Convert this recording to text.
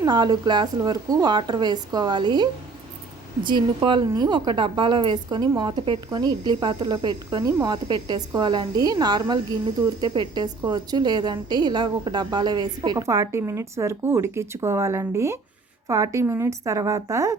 4 గ్లాసుల వరకు వాటర్ వేసుకోవాలి. జున్ను పాలని ఒక డబ్బాలో వేసుకొని మూత పెట్టుకొని ఇడ్లీ పాత్రలో పెట్టుకొని మూత పెట్టేసుకోవాలండి. నార్మల్ గిన్నె దూరితే పెట్టేసుకోవచ్చు, లేదంటే ఇలా ఒక డబ్బాలో వేసి ఒక 40 మినిట్స్ వరకు ఉడికించుకోవాలండి. 40 మినిట్స్ తర్వాత.